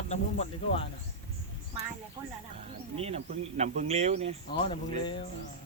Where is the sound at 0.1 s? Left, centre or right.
Left.